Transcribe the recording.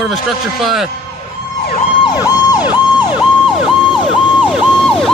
Of a structure fire.